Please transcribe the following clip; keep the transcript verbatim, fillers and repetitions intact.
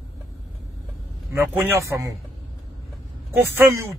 Mais ko n y'a faamu ko fɛn min y'u.